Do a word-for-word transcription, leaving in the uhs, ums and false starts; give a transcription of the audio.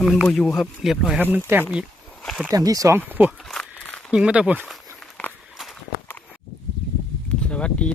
มันโบอยูครับเรียบร้อยครับหนึ่งแต้มอีกเป็นแต้มที่สองพวก ยิงมาแตะพวก สวัสดี